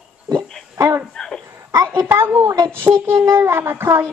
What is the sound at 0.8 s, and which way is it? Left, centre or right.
Speech, right.